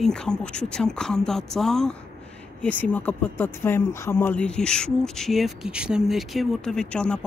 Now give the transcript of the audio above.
Ինքը ամբողջությամբ քանդած է։ Ես հիմա կպտտվեմ համալիրի շուրջ եւ կիջնեմ ներքև, որտեւ այդ ճանապարհ։